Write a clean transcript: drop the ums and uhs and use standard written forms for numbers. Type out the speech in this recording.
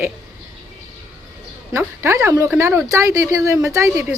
နော်ဒါကြောင့်မလို့ခင်ဗျားတို့ကြိုက်တယ်ဖြစ်စေမကြိုက်တယ်ဖြစ်။